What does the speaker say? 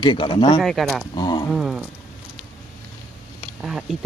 けえからな。高いから。うん。うん。あ、い。